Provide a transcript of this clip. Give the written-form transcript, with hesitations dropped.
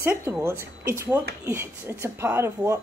Acceptable. It's a part of what